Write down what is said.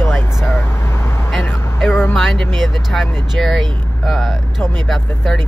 Her. And it reminded me of the time that Jerry told me about the 30.